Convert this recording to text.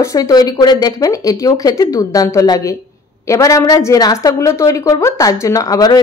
অবশ্যই তৈরি করে দেখবেন, এটিও খেতে দুর্দান্ত লাগে। এবার আমরা যে নাস্তাগুলো তৈরি করব তার জন্য আবারও।